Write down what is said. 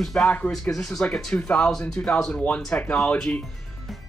Backwards because this is like a 2000, 2001 technology.